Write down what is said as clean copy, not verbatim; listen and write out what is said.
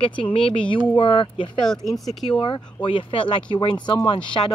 Getting maybe you felt insecure, or you felt like you were in someone's shadow.